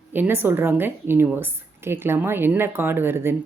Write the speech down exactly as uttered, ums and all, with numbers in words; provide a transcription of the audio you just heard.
என்ன சொல்கிறாங்க யூனிவர்ஸ் கேட்கலாமா? என்ன கார்டு வருதுன்னு.